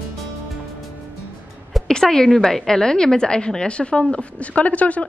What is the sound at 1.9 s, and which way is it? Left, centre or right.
A woman's voice, centre.